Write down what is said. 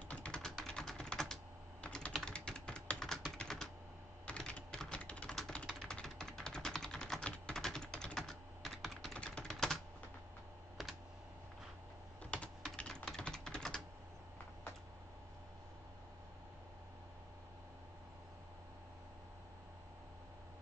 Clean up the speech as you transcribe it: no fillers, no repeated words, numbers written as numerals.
(no speech)